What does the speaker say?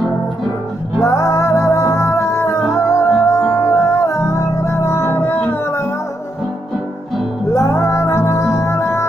La la la la la la la la la la.